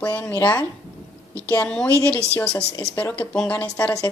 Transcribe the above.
Pueden mirar y quedan muy deliciosas. Espero que pongan esta receta.